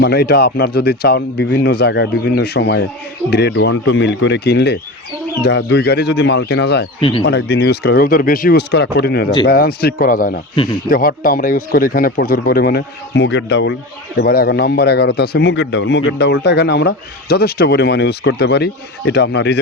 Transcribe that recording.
মানে এটা আপনার যদি চান বিভিন্ন জায়গায় বিভিন্ন সময়ে গ্রেড 1 2 মিল করে কিনলে, যা দুই গাড়ি যদি মাল কেনা যায় অনেকদিন ইউজ করা যায়, ওদের বেশি ইউজ করা কঠিন হয়ে যায়, ব্যালেন্স ঠিক করা যায় না। তো হটটা আমরা ইউজ করি এখানে প্রচুর পরিমাণে মুগের ডাউল। এবার এখন নাম্বার 11-তে আছে মুগের ডাউল। মুগের ডাউলটা এখানে আমরা যথেষ্ট পরিমাণে ইউজ করতে পারি। এটা আপনার।